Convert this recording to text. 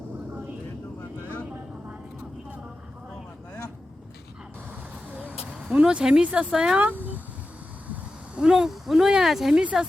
내일 또 만나요? 또 만나요? 은호 재밌었어요? 은호야 재밌었어?